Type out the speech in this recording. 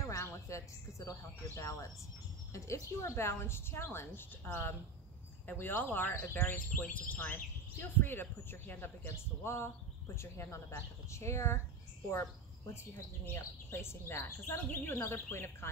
Around with it because it'll help your balance. And if you are balance challenged, and we all are at various points of time, feel free to put your hand up against the wall, put your hand on the back of a chair, or once you have your knee up, placing that, because that'll give you another point of contact.